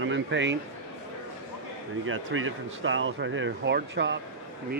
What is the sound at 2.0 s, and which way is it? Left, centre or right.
Speech, right.